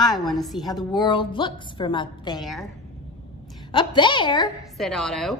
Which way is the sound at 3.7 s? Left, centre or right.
Centre.